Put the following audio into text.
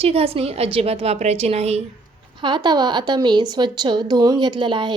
घासणी अजिबात वापरायची नाही. हा तवा आता मी स्वच्छ धुवून घेतलेला आहे.